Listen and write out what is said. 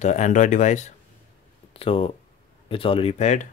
The Android device. So it's already paired.